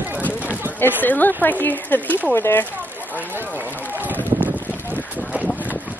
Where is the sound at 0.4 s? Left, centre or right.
Right.